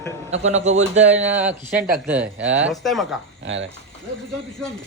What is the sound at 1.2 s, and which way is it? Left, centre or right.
A man's voice, centre.